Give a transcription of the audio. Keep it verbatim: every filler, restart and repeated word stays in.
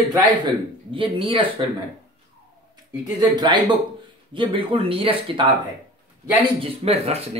Dry film, ये नीरस film है। It is a dry book, ये बिल्कुल नीरस किताब है, यानी जिसमें रस नहीं।